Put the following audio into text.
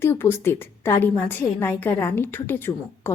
উপস্থিত, তারই মাঝে নায়িকা রানীর ঠোঁটে চুমু।